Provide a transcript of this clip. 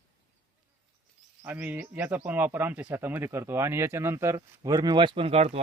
आम्ही याचा पण वापर आमच्या शेतामध्ये करतो आणि याच्यानंतर व्हर्मी वॉश पण काढतो.